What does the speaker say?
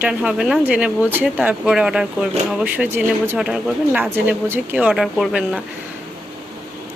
Return হবে না। জেনে বুঝে তারপরে অর্ডার করবেন। অবশ্যই জেনে বুঝে অর্ডার করবেন, না জেনে বুঝে কেউ অর্ডার করবেন না।